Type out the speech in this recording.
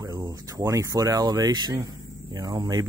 A little 20-foot elevation, you know, maybe.